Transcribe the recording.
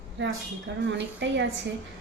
রাখি, কারণ অনেকটাই আছে।